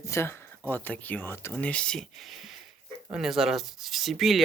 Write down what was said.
Це отакі от. Вони всі. Вони зараз всі білі.